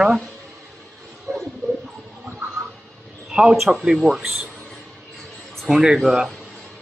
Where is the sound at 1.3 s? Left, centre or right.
Right.